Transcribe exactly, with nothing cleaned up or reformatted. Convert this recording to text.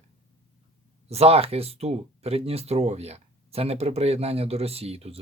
Захисту Придністров'я. Це не про приєднання до Росії тут.